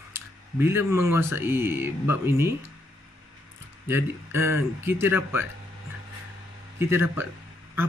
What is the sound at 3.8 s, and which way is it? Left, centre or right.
A man's voice, centre.